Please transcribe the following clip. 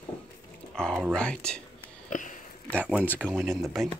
All right. That one's going in the bank.